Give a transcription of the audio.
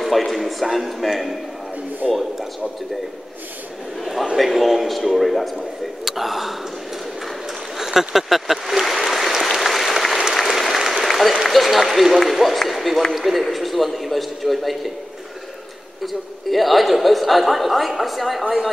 Fighting the Sandmen. Oh, that's odd today. That big long story, that's my favourite. And it doesn't have to be one you've watched, it can be one you've been in. Which was the one that you most enjoyed making? Yeah, I do both. I see. I